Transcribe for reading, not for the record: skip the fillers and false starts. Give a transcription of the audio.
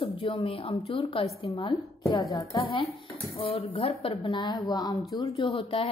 सब्जियों में अमचूर का इस्तेमाल किया जाता है और घर पर बनाया हुआ अमचूर जो होता है।